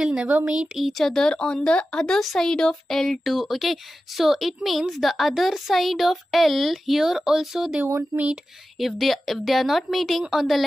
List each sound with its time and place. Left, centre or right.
0.0 s speech: centre
7.8 s speech: right
8.7 s speech: centre